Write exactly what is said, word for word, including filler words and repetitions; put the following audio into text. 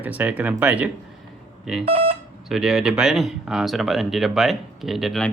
Saya kena buy je. Okay. So dia dia buy ni. Uh, so nampak kan dia dah buy. Okay, dia dalam.